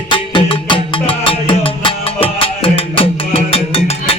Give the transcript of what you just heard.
கட்டாயம் நான் வாரேன். தங்கரத்தினமே.